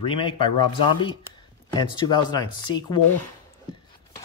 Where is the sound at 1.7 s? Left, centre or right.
Centre.